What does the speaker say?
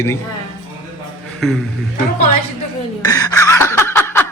হ্যাঁ, কড়াই সিদ্ধ খেয়ে নিও।